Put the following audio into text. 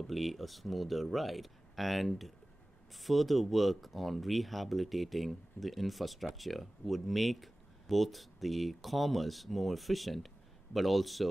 A smoother ride, and further work on rehabilitating the infrastructure would make both the commerce more efficient, but also